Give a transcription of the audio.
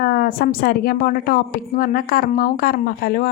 സംസാരിക്കാൻ പോകുന്ന ടോപ്പിക് എന്ന് പറഞ്ഞാൽ കർമ്മവും കർമ്മഫലവും.